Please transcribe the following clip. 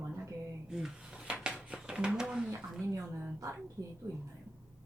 만약에 공무원이 아니면은 다른 길이 또 있나요?